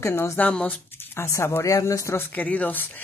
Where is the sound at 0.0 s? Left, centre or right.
Left.